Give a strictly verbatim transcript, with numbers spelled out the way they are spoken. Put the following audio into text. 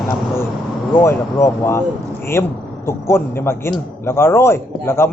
นำเลยร้อยรับรองว่าเอ็มทุกคนที่มากิน แล้วก็ร้อยแล้วก็